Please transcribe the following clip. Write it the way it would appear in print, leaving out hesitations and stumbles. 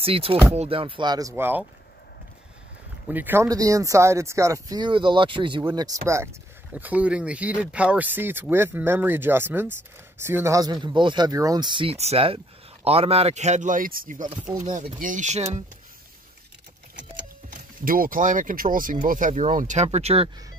Seats will fold down flat as well. When you come to the inside, it's got a few of the luxuries you wouldn't expect, including the heated power seats with memory adjustments, so you and the husband can both have your own seat set. Automatic headlights, you've got the full navigation, dual climate control, so you can both have your own temperature.